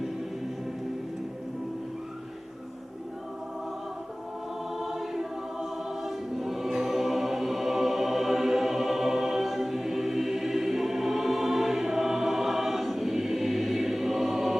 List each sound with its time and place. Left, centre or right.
4.7 s choir: centre